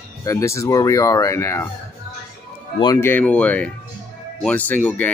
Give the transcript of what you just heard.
And this is where we are right now. One game away. One single game.